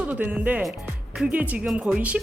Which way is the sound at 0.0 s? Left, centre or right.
Right.